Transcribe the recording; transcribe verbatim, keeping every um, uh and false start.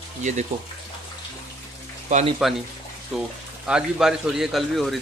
ये देखो पानी पानी। तो आज भी बारिश हो रही है, कल भी हो रही।